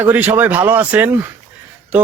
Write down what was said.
করি সবাই ভালো আছেন। তো।